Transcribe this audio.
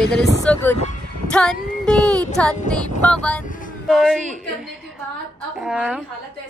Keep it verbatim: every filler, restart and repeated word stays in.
Weather is so good. ठंडी ठंडी पवन। करने के बाद अब हमारी हालत।